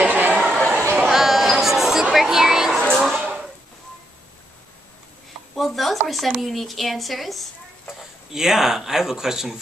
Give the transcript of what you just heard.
Vision. Super hearing. Well, those were some unique answers. Yeah, I have a question.